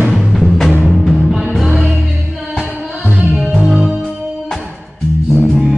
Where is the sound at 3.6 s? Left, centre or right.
Centre.